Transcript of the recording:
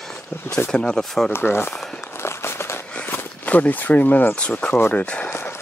Let me take another photograph. 23 minutes recorded.